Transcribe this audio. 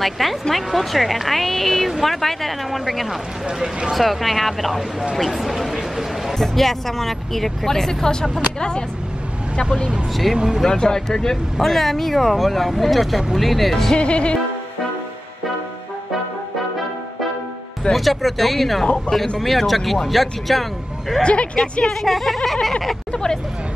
Like, that is my culture and I want to buy that and I want to bring it home. So can I have it all, please? Yes, I want to eat a cricket. What is it called? Chapulines. Gracias. Chapulines. Sí, muy rico. Hola, amigo. Hola, muchos chapulines. Mucha proteína. Que comía Jackie Chan. Jackie Chan. Por esto.